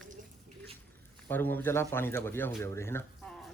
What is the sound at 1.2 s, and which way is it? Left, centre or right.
Speech, centre.